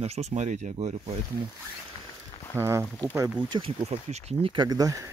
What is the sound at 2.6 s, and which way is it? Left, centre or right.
Speech, right.